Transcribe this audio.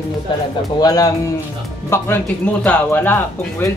Talaga, kung walang baklang chismosa, wala akong.